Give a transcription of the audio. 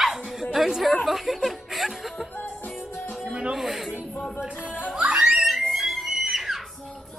I'm terrified. Give me another one.